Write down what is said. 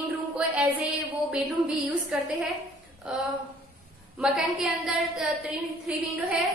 Room को as a वो bedroom भी यूज करते हैं। मकान के अंदर 3 विंडो है।